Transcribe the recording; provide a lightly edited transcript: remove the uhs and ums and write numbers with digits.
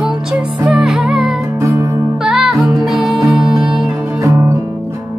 Won't you stand by me?